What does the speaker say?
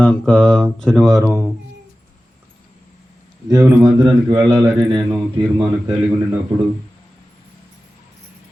ఇంకా శనివారం దేవుని మందిరానికి వెళ్ళాలని నేను తీర్మానం కలిగి ఉండినప్పుడు.